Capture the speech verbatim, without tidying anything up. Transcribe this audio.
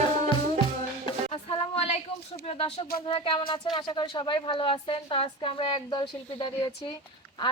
আসসালামু আলাইকুম সুপ্রিয় দর্শক বন্ধুরা, কেমন আছেন? আশা করি সবাই ভালো আছেন। তো আজকে আমরা একদল শিল্পী দাঁড়িয়েছি।